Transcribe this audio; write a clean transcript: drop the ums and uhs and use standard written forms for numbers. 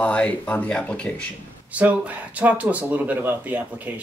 On the application. So talk to us a little bit about the application.